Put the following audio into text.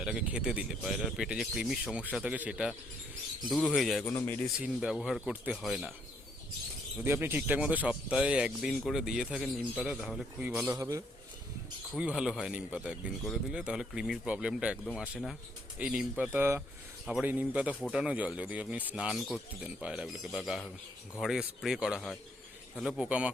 পায়রাকে খেতে দিলে পায়রার পেটে যে কৃমির সমস্যা থাকে সেটা দূর হয়ে যায়, কোনো মেডিসিন ব্যবহার করতে হয় না। যদি আপনি ঠিকঠাক মতো সপ্তাহে একদিন করে দিয়ে থাকেন নিম পাতা, তাহলে খুবই ভালো হবে, খুবই ভালো হয়। নিম পাতা একদিন করে দিলে তাহলে কৃমির প্রবলেমটা একদম আসে না। এই নিম পাতা, আবার এই নিম পাতা ফোটানো জল যদি আপনি স্নান করতে দেন পায়রাগুলোকে বা ঘরে স্প্রে করা হয়, তাহলে পোকামাকড়।